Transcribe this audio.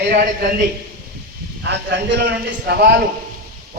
Thyroid గ్రంథి, ఆ గ్రంథిలో నుండి స్రవాలు.